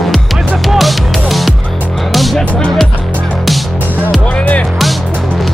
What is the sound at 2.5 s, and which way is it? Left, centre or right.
Music, centre.